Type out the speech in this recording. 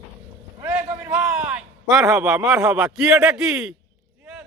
মার হবা মার হবা, কি এটা কি?